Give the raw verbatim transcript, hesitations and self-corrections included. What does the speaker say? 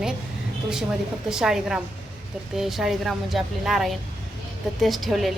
तुळशीमध्ये फक्त शाळीग्राम, तर ते शाळीग्राम म्हणजे आपले नारायण, तर तेच ठेवलेले.